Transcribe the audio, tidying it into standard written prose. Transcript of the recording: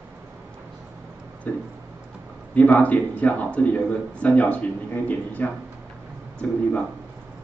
这里，你把它点一下哈，这里有一个三角形，你可以点一下这个地方。